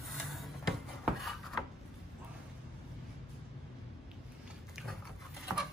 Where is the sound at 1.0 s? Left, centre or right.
Centre.